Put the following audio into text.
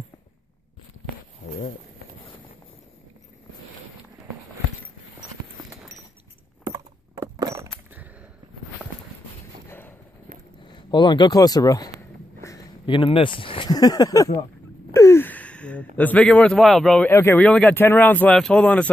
All right. Hold on, go closer, bro. You're gonna miss. Let's make it worthwhile, bro. Okay, we only got 10 rounds left. Hold on a second.